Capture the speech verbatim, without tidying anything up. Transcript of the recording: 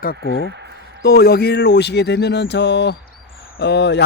가깝고 또 여기를 오시게 되면은 저 어,